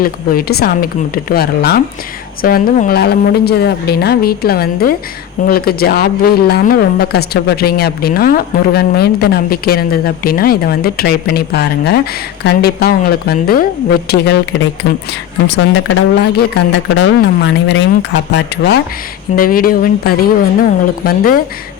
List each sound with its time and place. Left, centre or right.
0.0 s speech: left